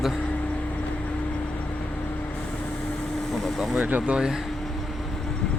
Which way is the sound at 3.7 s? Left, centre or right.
Right.